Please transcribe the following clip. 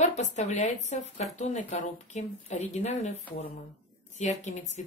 Товар поставляется в картонной коробке оригинальной формы с яркими цветами.